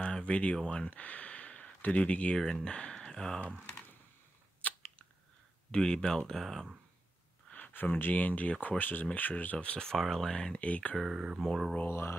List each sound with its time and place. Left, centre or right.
0.0 s a sound: left
0.7 s speech: left
2.3 s speech: centre
4.6 s chewing: left
5.7 s speech: centre
7.5 s speech: left
9.8 s speech: centre
10.6 s speech: left
11.1 s speech: centre
11.9 s speech: left